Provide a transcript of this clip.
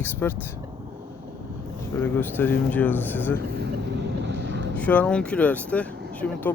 Expert. Şöyle göstereyim cihazı size. Şu an 10 kHz'te. Şimdi top.